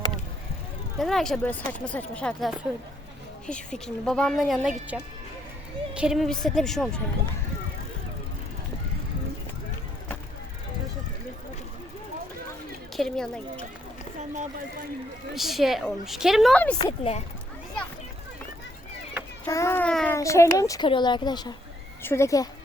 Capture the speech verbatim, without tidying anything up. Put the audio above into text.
Neden arkadaşlar böyle saçma saçma şarkılar söylüyor? Hiç fikrim yok. Babamların yanına gideceğim. Kerim'in bisikletine bir şey olmuş herhalde. Kerim'in yanına gideceğim. Bir şey olmuş. Kerim, ne oldu bisikletine? Ha, şeyleri mi çıkarıyorlar arkadaşlar? Şuradaki.